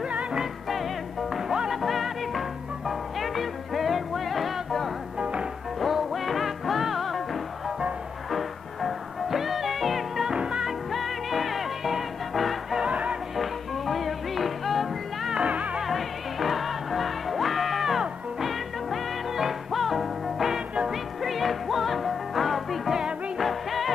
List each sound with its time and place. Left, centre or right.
1.7 s music: centre
5.2 s music: right
5.8 s music: centre
10.3 s music: right
10.9 s music: centre
12.8 s music: right
13.4 s music: centre
15.4 s music: right
15.8 s music: centre